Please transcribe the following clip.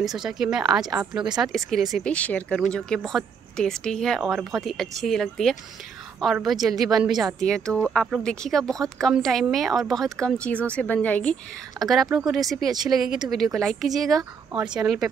मैंने सोचा कि मैं आज आप लोगों के साथ इसकी रेसिपी शेयर करूं, जो कि बहुत टेस्टी है और बहुत ही अच्छी लगती है और बहुत जल्दी बन भी जाती है। तो आप लोग देखिएगा, बहुत कम टाइम में और बहुत कम चीज़ों से बन जाएगी। अगर आप लोगों को रेसिपी अच्छी लगेगी तो वीडियो को लाइक कीजिएगा और चैनल पे।